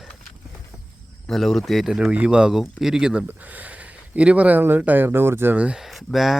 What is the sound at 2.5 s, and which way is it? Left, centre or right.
Speech, centre.